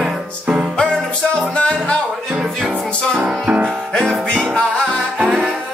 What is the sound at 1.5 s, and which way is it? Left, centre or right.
Music, left.